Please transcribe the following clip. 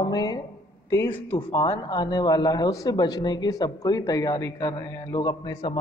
में तेज तूफान आने वाला है, उससे बचने की सब कोई तैयारी कर रहे हैं। लोग अपने सामान।